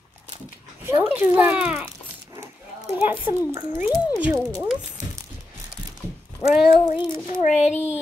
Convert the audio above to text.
Look at that. We got some green jewels. Really pretty.